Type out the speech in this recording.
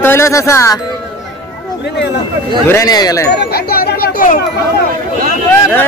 হইলো চাচা? ঘুরে নিয়ে গেলেন।